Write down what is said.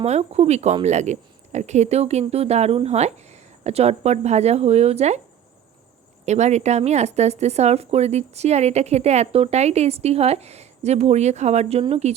সময়ও খুবই কম লাগে আর খেতেও কিন্তু দারুণ হয়, চটপট ভাজা হয়েও যায়। এবার এটা আমি আস্তে আস্তে সার্ভ করে দিচ্ছি। আর এটা খেতে এতটাই টেস্টি হয় যে ভরিয়ে খাওয়ার জন্য কিছু।